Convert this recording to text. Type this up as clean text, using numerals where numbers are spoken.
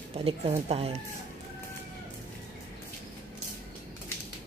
Balik naman tayo.